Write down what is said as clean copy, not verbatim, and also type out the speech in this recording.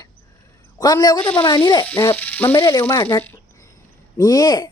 ความเร็วก็จะประมาณนี้แหละนะครับ มันไม่ได้เร็วมากนัก นี่